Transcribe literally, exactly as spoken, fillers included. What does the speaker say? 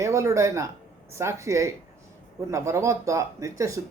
కేవలుడైన సాక్షి అయి ఉన్న పరమాత్మ నిత్యశుద్ధ.